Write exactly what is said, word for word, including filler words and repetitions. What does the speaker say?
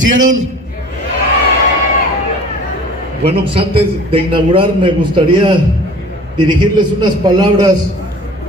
Hicieron? Bueno, pues antes de inaugurar me gustaría dirigirles unas palabras.